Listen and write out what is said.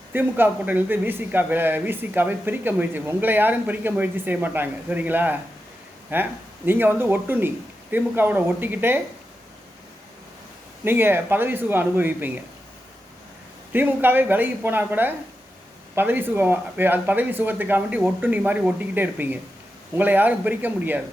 திமுக கூட்டணியிலிருந்து விசிகாவை பிரிக்க முயற்சி, உங்களை யாரும் பிரிக்க முயற்சி செய்ய மாட்டாங்க, சரிங்களா? நீங்கள் வந்து ஒட்டுண்ணி, திமுகவோட ஒட்டிக்கிட்டே நீங்கள் பதவி சுகம் அனுபவிப்பீங்க. திமுகவே விலகி போனால் கூட பதவி சுகம், அது பதவி சுகத்துக்காக வேண்டி ஒட்டுண்ணி மாதிரி ஒட்டிக்கிட்டே இருப்பீங்க. உங்களை யாரும் பிரிக்க முடியாது.